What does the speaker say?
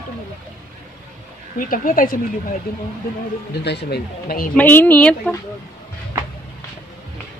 Wait lang po tayo sa Miluma. Doon, oh, doon, oh, doon. Doon tayo sa may mainit. Mainit.